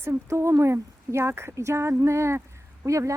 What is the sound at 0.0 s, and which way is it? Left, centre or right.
Speech, right.